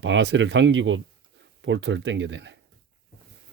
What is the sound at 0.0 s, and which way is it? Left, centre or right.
Speech, right.